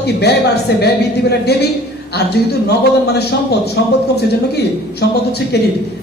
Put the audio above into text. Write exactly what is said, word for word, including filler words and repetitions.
কি ব্যয় বাড়ছে, ব্যয় বৃদ্ধি পেলে ডেবিট, আর যেহেতু নগদান মানে সম্পদ, সম্পদ কমছে জন্য কি সম্পদ হচ্ছে ক্রেডিট।